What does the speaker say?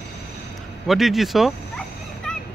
What did you saw?